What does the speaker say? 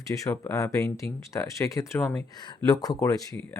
যেসব পেইন্টিং তা সেক্ষেত্রেও আমি লক্ষ্য করেছি।